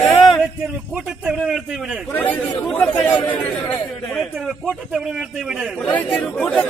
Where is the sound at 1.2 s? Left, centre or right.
Centre.